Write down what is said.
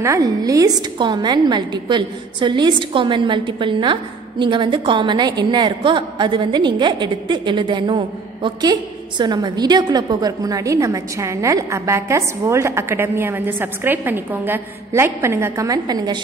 Least common multiple. So least common மல்டிபிள்னா நீங்கள் வந்து காமனாக என்ன இருக்கோ அது வந்து நீங்கள் எடுத்து எழுதணும். ஓகே, ஸோ நம்ம வீடியோக்குள்ளே போகிறதுக்கு முன்னாடி நம்ம channel abacus world அகாடமியை வந்து சப்ஸ்கிரைப் பண்ணிக்கோங்க, லைக் பண்ணுங்கள், கமெண்ட் பண்ணுங்கள்.